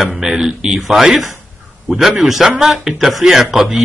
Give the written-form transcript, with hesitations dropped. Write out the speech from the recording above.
نكمل E5، وده بيسمى التفريع القديم.